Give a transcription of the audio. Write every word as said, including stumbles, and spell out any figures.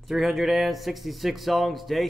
three hundred sixty-six Songs, Day.